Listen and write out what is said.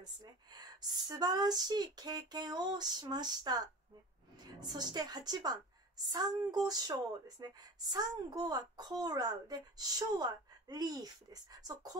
ですね。素晴らしい経験をしました。ね、そして8番、サンゴ礁ですね。サンゴは coral で、礁は reef です。そう、